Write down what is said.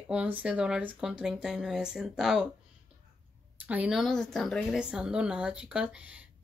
11 dólares con 39 centavos. Ahí no nos están regresando nada, chicas.